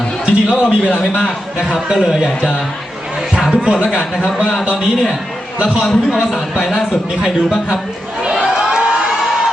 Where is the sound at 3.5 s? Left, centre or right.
Centre.